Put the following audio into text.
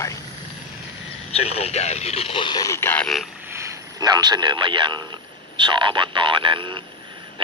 ซึ่งโครงการที่ทุกคนได้มีการนำเสนอมายังสอบต.นั้น